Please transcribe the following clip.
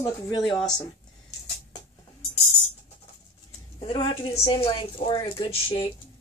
Look really awesome. And they don't have to be the same length or a good shape.